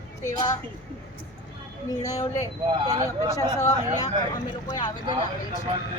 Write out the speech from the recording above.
તેવા નિર્ણયો લે તેની અપેક્ષા સહ અહીંયા અમે લોકોએ આવેદન આપેલ છે.